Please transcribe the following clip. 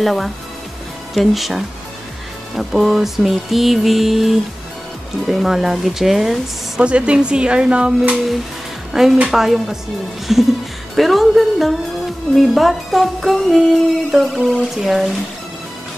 Dalawa. Diyan siya. Tapos, may TV. Dito yung mga luggages. Tapos, ito yung CR namin. Ay, may payong kasi. Pero ang ganda. May bathtub kami. Tapos, yan.